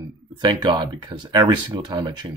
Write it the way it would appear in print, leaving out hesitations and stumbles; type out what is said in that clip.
Thank God, because every single time I change